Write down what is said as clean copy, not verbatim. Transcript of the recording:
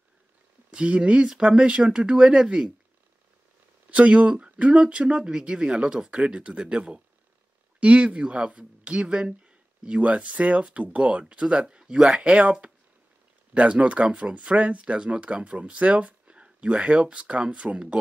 He needs permission to do anything. So you should not be giving a lot of credit to the devil. If you have given yourself to God, so that your help does not come from friends, does not come from self, your helps come from God.